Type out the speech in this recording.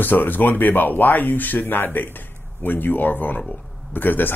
Episode is going to be about why you should not date when you are vulnerable, because that's